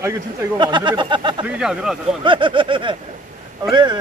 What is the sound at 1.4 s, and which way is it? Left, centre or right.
Speech, centre.